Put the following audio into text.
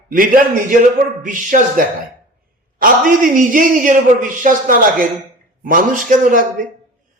Leader নিজের ওপর বিশ্বাস দেখায়। আপনি যদি নিজেই নিজের ওপর বিশ্বাস না রাখেন, মানুষ কেন রাখবে?